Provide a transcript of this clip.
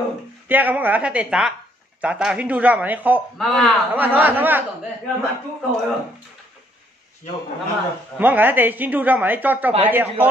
Tiag koj muab nkawd sab tes txav, txav txav sib nrug zog mam li qhau. Muab nkawd sab tes sib nrug zog mam li tso tso plhuav ces qhau.